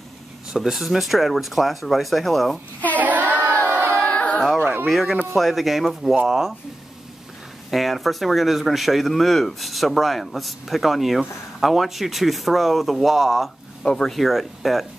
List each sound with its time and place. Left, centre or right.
0.5 s speech: centre
3.0 s child singing: right
3.6 s a sound: right
4.0 s a sound: left
4.8 s speech: centre
7.7 s speech: centre
13.8 s speech: centre
14.1 s speech: centre